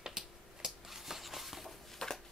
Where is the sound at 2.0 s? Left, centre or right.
Centre.